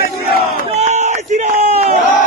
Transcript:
Jai Shri Ram.